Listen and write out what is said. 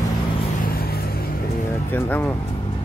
Y aquí andamos.